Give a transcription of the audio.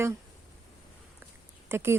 Такий.